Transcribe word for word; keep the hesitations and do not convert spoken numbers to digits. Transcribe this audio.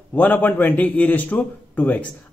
One upon twenty e raise to two x.